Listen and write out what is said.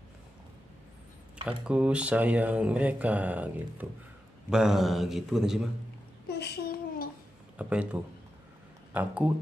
Aku sayang mereka gitu. Begitu Najima. Di sini. Apa itu? Aku.